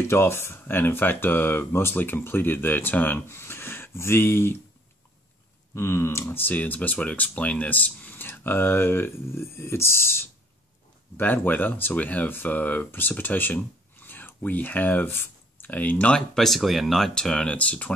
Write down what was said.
Kicked off and in fact mostly completed their turn. Let's see, it's the best way to explain this. It's bad weather, so we have precipitation. We have a night, basically a night turn. It's a